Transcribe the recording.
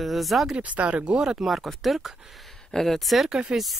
Загреб, старый город, Марков Трг, церковь из